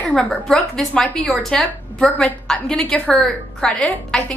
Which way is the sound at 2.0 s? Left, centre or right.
Centre.